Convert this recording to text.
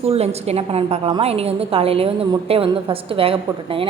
School லஞ்சுக்கு என்ன பண்ணான்னு பார்க்கலாமா? இன்றைக்கி வந்து காலையிலேயே வந்து முட்டையை வந்து ஃபஸ்ட்டு வேக போட்டுட்டேன். ஏன்னா